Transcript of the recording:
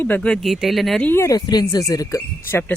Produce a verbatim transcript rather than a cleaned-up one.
பகவத்கீதையில் நிறைய ரெஃபரன்சஸ் இருக்குது. சாப்டர்.